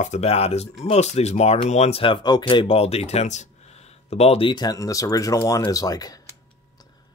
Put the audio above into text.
Off the bat is most of these modern ones have okay ball detents. The ball detent in this original one is like